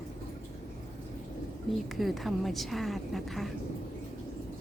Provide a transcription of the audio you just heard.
นี่คือธรรมชาตินะคะ